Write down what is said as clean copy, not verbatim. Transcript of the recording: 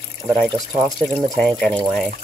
But I just tossed it in the tank anyway.